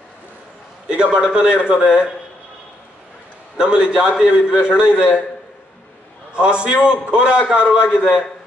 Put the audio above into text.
ಈಗ ಬಡತನ ಇರ್ತದೆ, ನಮ್ಮಲ್ಲಿ ಜಾತಿಯ ವಿದ್ವೇಷಣ ಇದೆ, ಹಸಿವು ಘೋರಾಕಾರವಾಗಿದೆ.